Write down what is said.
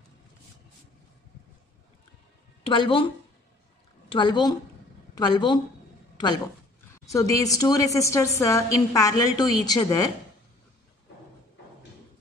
12 ohm, 12 ohm, 12 ohm, 12 ohm. So these two resistors in parallel to each other.